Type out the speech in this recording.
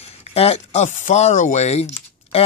At a faraway.